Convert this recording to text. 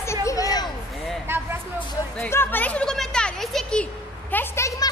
Esse aqui mesmo. É. Na próxima eu ganho. Tropa, deixa no comentário. Esse aqui. Hashtag.